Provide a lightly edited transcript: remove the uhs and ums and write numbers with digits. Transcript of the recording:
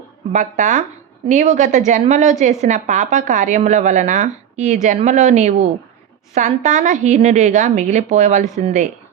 భక్త, నీవు గత జన్మలో చేసిన పాప కార్యముల వలన ఈ జన్మలో నీవు సంతానహీనుడిగా మిగిలిపోవలసిందే.